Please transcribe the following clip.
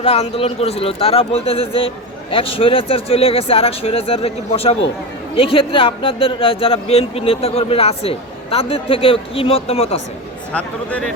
আন্দোলন করেছিল, তারা বলতেছে যে এক স্বৈরাচার চলে গেছে, আর এক স্বৈরাচারকে কি বসাবো? এক্ষেত্রে আপনাদের যারা বিএনপি নেতাকর্মীরা আছে তাদের থেকে কি মতামত আছে? ছাত্রদের।